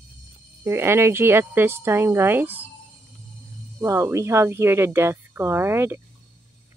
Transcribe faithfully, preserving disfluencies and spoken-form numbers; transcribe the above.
Your energy at this time, guys. Wow, we have here the Death card.